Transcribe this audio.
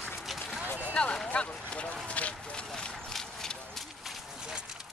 Stella, come.